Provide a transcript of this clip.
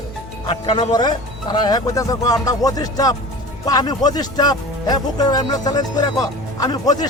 আটকানো পরে তারা হ্যাঁ কইতেছে, আমরা 25 স্টাফ, আমি 25 স্টাফ, হ্যাঁ বুকে এমনি চ্যালেঞ্জ করে আমি 25।